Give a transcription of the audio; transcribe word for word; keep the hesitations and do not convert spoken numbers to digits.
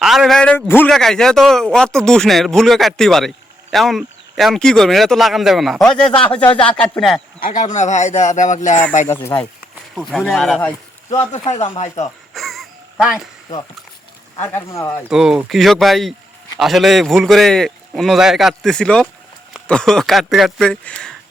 আরে ভাই, এটা ভুল কাটছে, এটা তো ওর তো দোষ নেই, ভুল করে কাটতেই পারে। এখন এখন কি করবেন, এটা তো লাগান যাবে না। হয়েছে, যা হয়েছে হয়েছে, আর কাটবি না। আর কাটবো না ভাই, এটা ব্যাপারগুলা বাইক আছে ভাই, ভুলে গেছে ভাই। চ তো খাই যাম ভাই, তো তাই তো আর কাটবো না ভাই। তো কৃষক ভাই আসলে ভুল করে অন্য জায়গায় কাটতেছিল, তো কাটতে কাটতে।